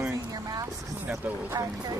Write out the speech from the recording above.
Your masks. Snap the little thing.